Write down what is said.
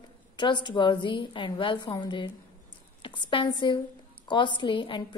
trustworthy and well-founded. Expensive, costly and